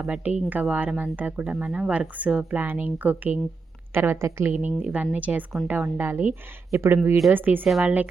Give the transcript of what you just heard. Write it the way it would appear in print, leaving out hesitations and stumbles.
కాబట్టి ఇంకా వారం అంతా కూడా మనం works, planning, cooking, తర్వాత క్లీనింగ్ ఇవన్నీ చేసుకుంటూ ఉండాలి. ఇప్పుడు వీడియోస్ తీసేవాళ్ళే.